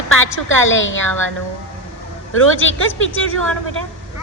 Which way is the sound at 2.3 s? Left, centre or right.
Left.